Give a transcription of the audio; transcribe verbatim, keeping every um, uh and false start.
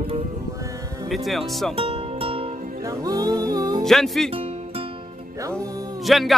Mettez ensemble. Jeune fille, jeune garçon.